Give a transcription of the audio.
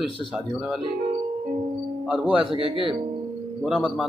इससे शादी होने वाली है। और वो ऐसे कह के बुरा मत मान।